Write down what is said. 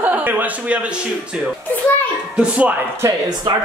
Okay, what should we have it shoot to? The slide. The slide. Okay, it started.